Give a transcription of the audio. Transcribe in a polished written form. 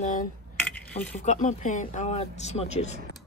Then once I've got my paint, I'll add smudges.